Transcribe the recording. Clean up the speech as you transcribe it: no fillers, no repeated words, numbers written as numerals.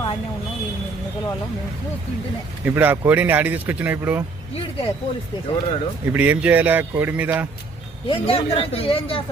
ఆడనే ఉన్నాం. ఈ ముసలి వాళ్ళం మేము చూస్తుంటేనే. ఇప్పుడు ఆ కోడిని ఆడి తీసుకొచ్చినావు ఇప్పుడు? ఈడికే పోలీస్ స్టేషన్. ఇప్పుడు ఏం చేయాలి ఆ కోడి మీద? ఏం చేస్తారంటే ఏం చేస్తారు?